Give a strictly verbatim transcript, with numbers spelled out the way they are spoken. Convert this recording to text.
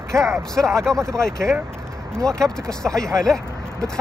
كع بسرعة قبل ما تبغى يكع، مواكبتك الصحيحة له.